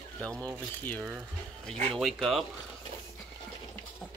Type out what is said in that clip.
Velma over here. Are you gonna wake up?